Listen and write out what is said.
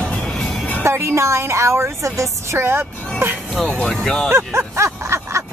39 hours of this trip. Oh my God, yes.